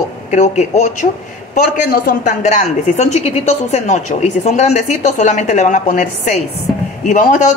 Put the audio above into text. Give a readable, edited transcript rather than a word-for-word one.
creo que 8, porque no son tan grandes. Si son chiquititos usen 8 y si son grandecitos solamente le van a poner 6. Y vamos a estar